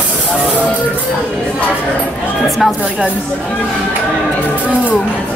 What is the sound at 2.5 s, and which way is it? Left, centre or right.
Speech, centre.